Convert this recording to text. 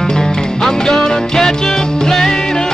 I'm gonna catch a plane.